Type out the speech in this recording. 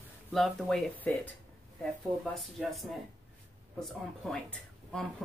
Love the way it fit. That full bust adjustment was on point, on point.